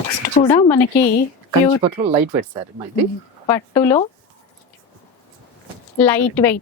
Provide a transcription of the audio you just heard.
Next కూడా మనకి కంచి పట్టులో లైట్ వెయిట్ శారీ ఇది. పట్టులో లైట్ వెయిట్.